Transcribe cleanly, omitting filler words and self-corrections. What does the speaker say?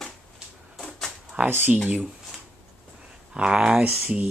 I see you. I see.